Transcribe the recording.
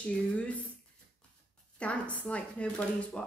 Shoes, Dance Like Nobody's Watching.